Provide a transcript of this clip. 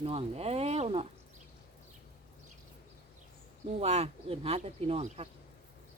น้องแล้วเนาะ หมู่ว่าเอิ้นหาแต่พี่น้องคัก